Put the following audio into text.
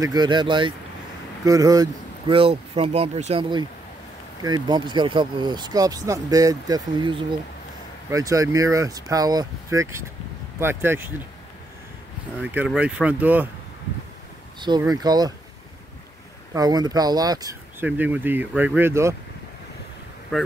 Good headlight, good hood, grill, front bumper assembly. Okay, bumper's got a couple of scuffs, nothing bad, definitely usable. Right side mirror, it's power, fixed, black textured. Got a right front door, silver in color. Power window, power locks. Same thing with the right rear door. Right.